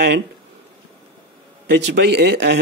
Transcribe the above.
And H by A I